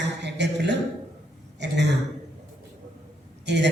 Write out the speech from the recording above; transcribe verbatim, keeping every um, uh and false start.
ಎಡ್ಡೆಪ್ಪುಲು ಎನ್ನ.